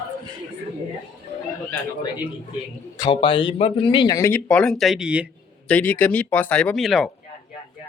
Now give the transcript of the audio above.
บ่กล้าเข้าไปที่นี่เก่ง เข้าไป มันมีหยัง แม่หญิงปอเลาแฮ่งใจดี ใจดีเกินมีปอใสบ่มีแล้ว ย่าน ย่าน ย่